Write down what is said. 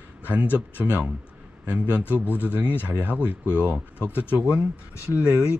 간접 조명, ambient 무드 등이 자리하고 있고요. 덕트 쪽은 실내의